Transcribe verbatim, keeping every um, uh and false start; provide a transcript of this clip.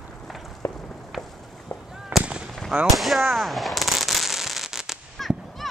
I don't. Yeah.